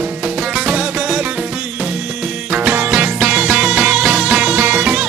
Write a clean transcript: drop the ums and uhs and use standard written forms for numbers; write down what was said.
الشمال.